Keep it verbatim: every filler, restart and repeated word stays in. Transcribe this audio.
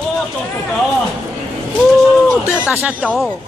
Ô, tôi ta sao chỗ.